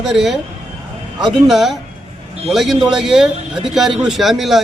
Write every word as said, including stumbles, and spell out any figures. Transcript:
ಆದರೆ ಅದನ್ನು ಒಳಗಿಂದೊಳಗೆ ಅಧಿಕಾರಿಗಳು ಶಾಮೀಲಾಗಿ.